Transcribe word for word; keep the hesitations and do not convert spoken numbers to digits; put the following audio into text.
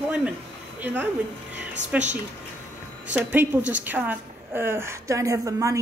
Employment, you know, when, especially so people just can't, uh, don't have the money.